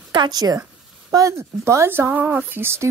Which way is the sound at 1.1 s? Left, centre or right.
Right.